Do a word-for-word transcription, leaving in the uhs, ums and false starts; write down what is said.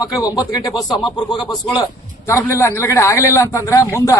ಮಕ್ಕಳು ಒಂಬತ್ತು ಗಂಟೆ ಬಸ್ ಅಮ್ಮಾಪುರಕ್ಕೆ ಹೋಗೋ ಬಸ್ಗಳು ತರಲಿಲ್ಲ, ನಿಲುಗಡೆ ಆಗಲಿಲ್ಲ ಅಂತಂದ್ರ ಮುಂದ.